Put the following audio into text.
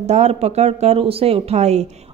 पकड़ कर उसे उठाए।